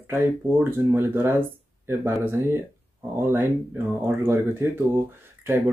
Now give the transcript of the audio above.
Tripod जुन मैले दराज एपबाट चाहिँ अनलाइन अर्डर गरेको थिएँ, त्यो ट्राइपोड।